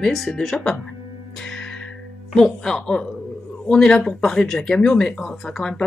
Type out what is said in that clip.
Mais c'est déjà pas mal. Bon, alors, on est là pour parler de Jacques Amyot, mais enfin quand même pas.